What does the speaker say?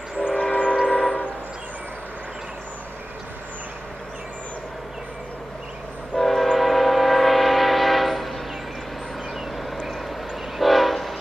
(no speech)